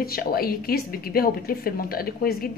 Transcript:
أو اي كيس بتجيبيها وبتلف المنطقة دي كويس جدا.